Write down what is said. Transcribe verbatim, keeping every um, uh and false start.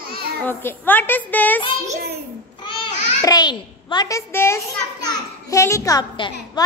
Okay. What is this? Train. What is this? Helicopter.